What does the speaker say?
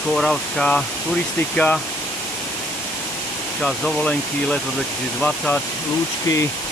Oravská turistika, čas dovolenky, leto 2020, Lúčky.